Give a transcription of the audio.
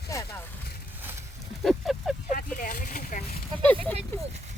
แก่เปล่า ชาติที่แล้วไม่ถูกกัน ทำไมไม่ค่อยถูก